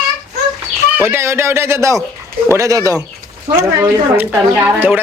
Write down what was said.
ওইটাই ওইটাই ওইটাই দাও, ওইটাই দাও। ওটা।